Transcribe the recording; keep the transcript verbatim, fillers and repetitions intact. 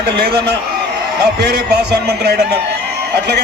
అంటే లేదన్నా, నా పేరే బాస్ హనుమంత్ నాయుడు అన్నారు. అట్లాగే.